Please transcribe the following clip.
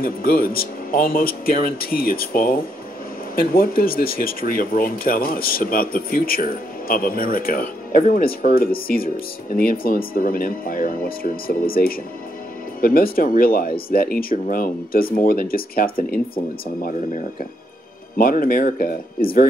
Of goods almost guarantee its fall? And what does this history of Rome tell us about the future of America? Everyone has heard of the Caesars and the influence of the Roman Empire on Western civilization. But most don't realize that ancient Rome does more than just cast an influence on modern America. Modern America is very